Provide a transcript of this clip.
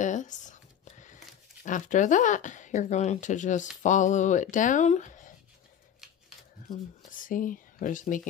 This. After that, you're going to just follow it down. See, we're just making